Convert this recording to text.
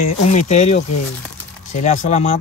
Un misterio que se le hace a la mata.